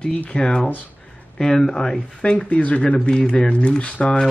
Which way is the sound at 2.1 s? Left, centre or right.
Left.